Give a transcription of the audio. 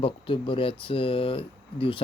बघतोय बऱ्याच दिवसा.